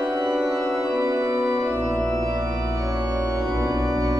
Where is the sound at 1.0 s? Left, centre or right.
Right.